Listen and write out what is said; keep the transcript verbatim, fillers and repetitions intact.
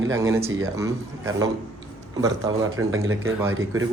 അങ്ങനെ ചെയ്യാം. ഉം. കാരണം ഭർത്താവ് നാട്ടിലുണ്ടെങ്കിലൊക്കെ ഭാര്യയ്ക്കൊരു.